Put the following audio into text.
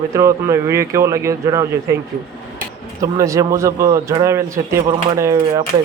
મિત્રો, તમને વિડીયો કેવો લાગ્યો જણાવજો. Thank you. તમને જે મુજબ જણાવેલ છે તે પ્રમાણે આપણે.